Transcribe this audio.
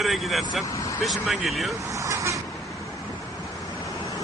Nereye gidersem peşimden geliyor.